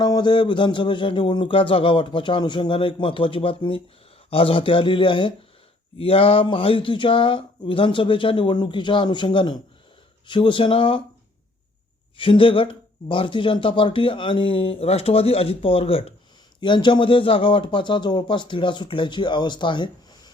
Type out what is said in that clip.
मध्ये विधानसभेच्या निवडणुका जागा वाटपाच्या अनुषंगाने एक महत्त्वाची बातमी आज हाती आलेली आहे. या महायुतीच्या विधानसभेच्या निवडणुकीच्या अनुषंगानं शिवसेना शिंदे गट, भारतीय जनता पार्टी आणि राष्ट्रवादी अजित पवार गट यांच्यामध्ये जागा वाटपाचा जवळपास तिढा सुटल्याची अवस्था आहे.